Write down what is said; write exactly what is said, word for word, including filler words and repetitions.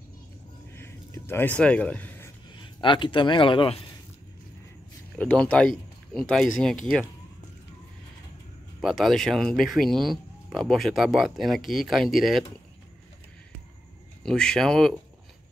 Então é isso aí, galera. Aqui também, galera, ó. Eu dou um tai, um taizinho aqui, ó. Pra tá deixando bem fininho. Pra bocha tá batendo aqui, caindo direto no chão.